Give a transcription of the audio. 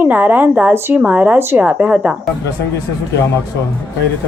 નારાયણ દાસજી મહારાજે આપ્યા હતા. પ્રસંગ વિશે શું કહેવા માગશો? કઈ રીતે?